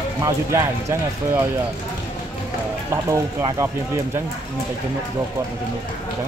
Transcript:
មកយឺតយ៉ាវអញ្ចឹងធ្វើឲ្យដោះដូរកីឡាករភ្លាមៗអញ្ចឹងមានតែជំនួសយកគាត់មកជំនួសអញ្ចឹង។